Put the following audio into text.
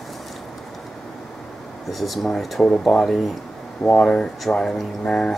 This is my total body water, dry lean mass.